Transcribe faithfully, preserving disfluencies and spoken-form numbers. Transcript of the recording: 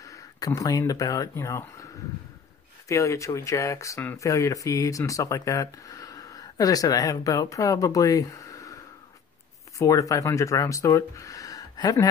Complained about, you know, failure to ejects and failure to feeds and stuff like that. As I said, I have about probably four to five hundred rounds through it. I haven't had